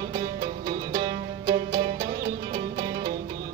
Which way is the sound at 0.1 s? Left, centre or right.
Centre.